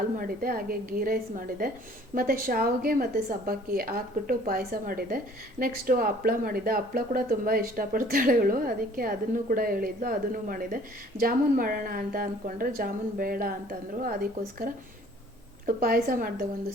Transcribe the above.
ಮಾಡಿದ್ದೆ, ಹಾಗೆ ಗೀ ರೈಸ್ ಮಾಡಿದ್ದೆ, ಮತ್ತು ಶಾವಿಗೆ ಮತ್ತು ಸಬ್ಬಕ್ಕಿ ಹಾಕ್ಬಿಟ್ಟು ಪಾಯಸ ಮಾಡಿದ್ದೆ. ನೆಕ್ಸ್ಟು ಹಪ್ಳ ಮಾಡಿದ್ದೆ. ಹಪ್ಳ ಕೂಡ ತುಂಬ ಇಷ್ಟಪಡ್ತಾಳೆ ಇವಳು, ಅದಕ್ಕೆ ಅದನ್ನು ಕೂಡ ಹೇಳಿದ್ಲು, ಅದನ್ನು ಮಾಡಿದ್ದೆ. ಜಾಮೂನ್ ಮಾಡೋಣ ಅಂತ ಅಂದ್ಕೊಂಡ್ರೆ ಜಾಮೂನ್ ಬೇಡ ಅಂತಂದರು, ಅದಕ್ಕೋಸ್ಕರ ಪಾಯಸ ಮಾಡಿದೆ ಒಂದು.